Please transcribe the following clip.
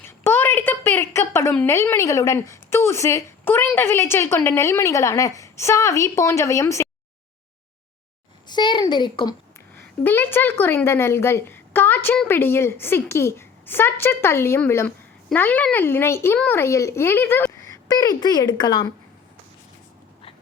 போரடித்து பிரிக்கப்படும் நெல்மணிகளுடன் தூசு, குறைந்த விளைச்சல் கொண்ட நெல்மணிகளான சாவி போன்றவையும் சேர்ந்திருக்கும். விளைச்சல் குறைந்த நெல்கள் காற்றின் பிடியில் சிக்கி சற்று தள்ளியும் விழும். நல்ல நெல்லினை இம்முறையில் எளிது பிரித்து எடுக்கலாம்.